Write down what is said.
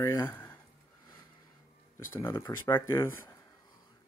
Area. Just another perspective.